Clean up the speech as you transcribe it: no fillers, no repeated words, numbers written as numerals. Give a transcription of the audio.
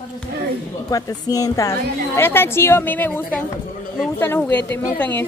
400. Pero está chido, a mí me gustan. Me gustan los juguetes, me gustan estos.